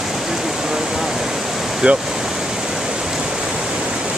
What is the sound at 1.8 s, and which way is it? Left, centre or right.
Speech, right.